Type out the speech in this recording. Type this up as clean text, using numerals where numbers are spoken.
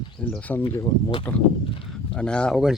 લીલો સમજેવો મોટો. અને આ 49.